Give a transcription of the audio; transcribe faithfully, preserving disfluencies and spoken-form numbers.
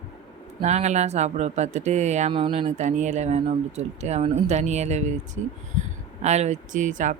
நாங்கள்லாம் சாப்பிட பார்த்துட்டு என் மகனும் எனக்கு தனி இலை வேணும் அப்படின்னு சொல்லிட்டு அவனும் தனி இலை விரித்து அதில் வச்சு சாப்பிட்டு.